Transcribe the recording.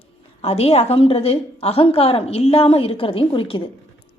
அதே அகம்ன்றது அகங்காரம் இல்லாம இருக்கிறதையும் குறிக்குது.